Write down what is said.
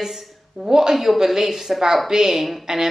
What are your beliefs about being an